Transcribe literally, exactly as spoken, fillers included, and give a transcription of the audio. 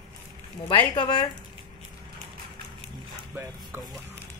Mobile cover. Back cover.